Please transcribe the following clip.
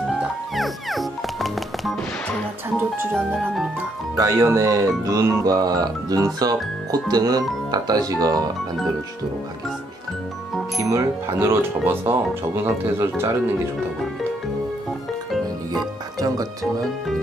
제가 찬조 출연을 합니다. 라이언의 눈과 눈썹, 콧등은 따따시가 만들어주도록 하겠습니다. 김을 반으로 접어서 접은 상태에서 자르는 게 좋다고 합니다. 그러면 이게 한 장 같지만.